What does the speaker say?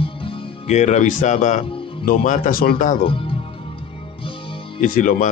Guerra avisada no mata soldado, y si lo mata.